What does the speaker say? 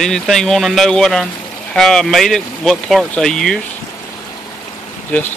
Anything you want to know how I made it, what parts I used, just